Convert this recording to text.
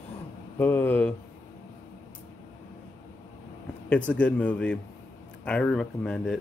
It's a good movie. I recommend it.